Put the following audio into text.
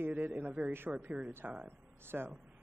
In a very short period of time. So.